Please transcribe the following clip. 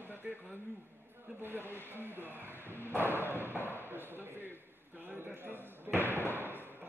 Daqiiqa.